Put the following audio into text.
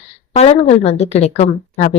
பலன்கள் வந்து கிடைக்கும்.